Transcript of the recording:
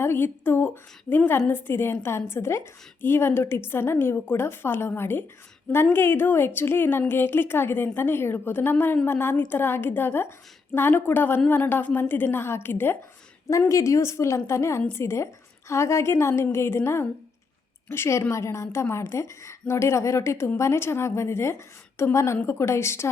ಇತ್ತು ನಿಮ್ಗೆ ಅನ್ನಿಸ್ತಿದೆ ಅಂತ ಅನಿಸಿದ್ರೆ ಈ ಒಂದು ಟಿಪ್ಸನ್ನು ನೀವು ಕೂಡ ಫಾಲೋ ಮಾಡಿ. ನನಗೆ ಇದು ಆ್ಯಕ್ಚುಲಿ ನನಗೆ ಕ್ಲಿಕ್ ಆಗಿದೆ ಅಂತಲೇ ಹೇಳ್ಬೋದು. ನಾನು ಈ ಥರ ಆಗಿದ್ದಾಗ ನಾನು ಕೂಡ 1.5 ಮಂತ್ ಇದನ್ನು ಹಾಕಿದ್ದೆ. ನನಗೆ ಇದು ಯೂಸ್ಫುಲ್ ಅಂತಲೇ ಅನಿಸಿದೆ. ಹಾಗಾಗಿ ನಾನು ನಿಮಗೆ ಇದನ್ನು ಶೇರ್ ಮಾಡೋಣ ಅಂತ ಮಾಡಿದೆ. ನೋಡಿ, ರವೆ ರೊಟ್ಟಿ ತುಂಬಾ ಚೆನ್ನಾಗಿ ಬಂದಿದೆ. ತುಂಬ ನನಗೂ ಕೂಡ ಇಷ್ಟ.